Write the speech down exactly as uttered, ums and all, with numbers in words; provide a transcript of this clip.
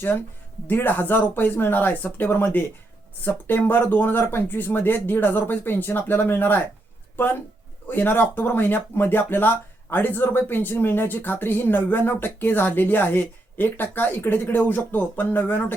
दीड हजार रुपयेच मिळणार आहे सप्टेंबरमध्ये. सप्टेंबर दोन हजार पंचवीसमध्ये दीड हजार रुपये पेन्शन आपल्याला मिळणार आहे. पण येणाऱ्या ऑक्टोबर महिन्यामध्ये आपल्याला अडीच हजार रुपये पेन्शन मिळण्याची खात्री ही नव्याण्णव टक्के झालेली आहे. एक टक्का इकडे तिकडे होऊ शकतो, पण नव्याण्णव.